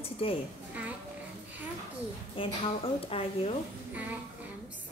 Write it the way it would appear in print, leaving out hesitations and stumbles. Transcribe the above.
Today? I am happy. And how old are you? I am